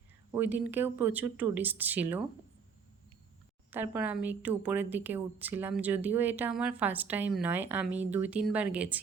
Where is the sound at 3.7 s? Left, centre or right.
Centre.